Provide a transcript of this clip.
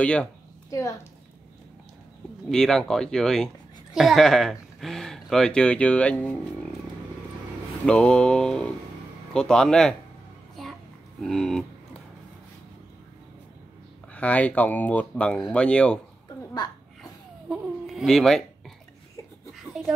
Chưa? Chưa. Bi đang có chưa? Chưa. Rồi trừ anh đố cô toán đây. Dạ. Ừ. 2 cộng 1 bằng bao nhiêu? Bằng 7. Bi mấy? 2.